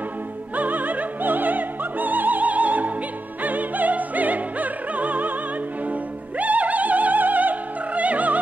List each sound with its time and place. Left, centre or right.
0.6 s music: right
3.4 s opera: right
5.9 s music: right